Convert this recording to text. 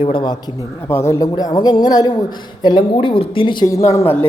ഇവിടെ ബാക്കിയുണ്ടായിരുന്നു. അപ്പോൾ അതെല്ലാം കൂടി നമുക്ക് എങ്ങനെയായാലും എല്ലാം കൂടി വൃത്തിയിൽ ചെയ്യുന്നതാണ് നല്ലത്.